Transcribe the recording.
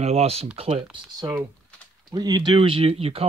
I lost some clips. So what you do is you call